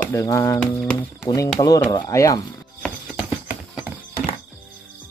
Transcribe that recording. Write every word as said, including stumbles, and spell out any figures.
Dengan kuning telur ayam.